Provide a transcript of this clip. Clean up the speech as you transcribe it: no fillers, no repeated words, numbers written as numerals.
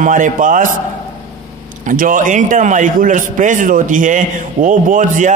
हमारे पास जो intermolecular spaces होती है वो बहुत ज़्यादा।